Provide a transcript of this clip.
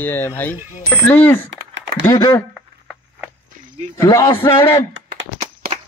ଭାଇ। Please give the last round.